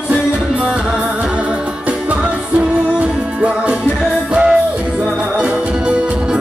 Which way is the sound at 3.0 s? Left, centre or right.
Right.